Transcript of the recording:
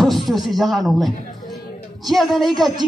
ཆོས་ཅོས་སི་ཇ་ག་ནོག་ལེ། ཅི་ཡ་ཟེར་ན་ཨི་ཀ་ཅིག།